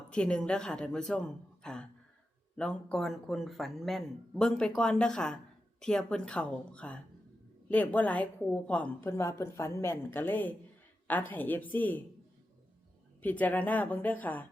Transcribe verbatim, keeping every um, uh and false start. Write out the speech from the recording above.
ที่หนึ่งเด้อค่ะท่านผู้ชมค่ะ น้องกรคนฝันแม่น เบิ่งไปก่อนเด้อค่ะ เทียบเพิ่นเข้าค่ะ เลขบ่หลายคู่พร้อมเพิ่นว่าเพิ่นฝันแม่นก็เลยอัดให้ เอฟ ซี พิจารณาเบิ่งเด้อค่ะ